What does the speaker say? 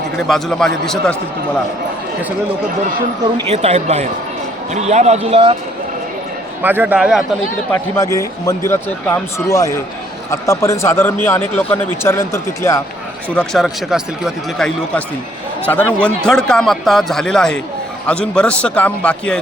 तिकडे बाजूला माझे दिसत असतील तुम्हाला, हे सगळे लोक दर्शन करून येत आहेत बाहेर. आणि या बाजूला माझ्या डाव्या हाताला इकडे पाठीमागे मंदिराचं काम सुरू आहे. आत्तापर्यंत साधारण मी अनेक लोकांना विचारल्यानंतर तिथल्या सुरक्षा रक्षक असतील किंवा तिथले काही लोक असतील, साधारण 1/3 काम आत्ता झालेलं आहे. अजून बरंचसं काम बाकी आहे.